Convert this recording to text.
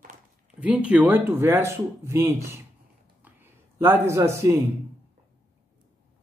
28, verso 20. Lá diz assim: